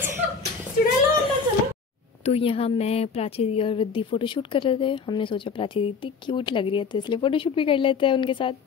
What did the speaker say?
तो यहाँ मैं, प्राची दी और वृद्धि फ़ोटोशूट कर रहे थे। हमने सोचा प्राची दी इतनी क्यूट लग रही है तो इसलिए फ़ोटोशूट भी कर लेते हैं उनके साथ।